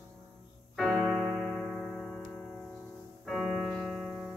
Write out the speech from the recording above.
(no speech)